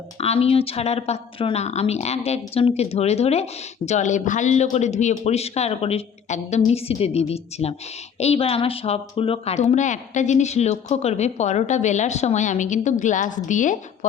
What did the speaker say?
আমিও ছাড়ার পাত্র না, আমি এক একজনকে ধরে ধরে জলে ভালো করে ধুয়ে পরিষ্কার করে একদম মিক্সিতে দিয়ে দিচ্ছিলাম। এইবার আমার সবগুলো তোমরা একটা জিনিস লক্ষ্য করবে, পরোটা বেলার সময় আমি কিন্তু গ্লাস দিয়ে।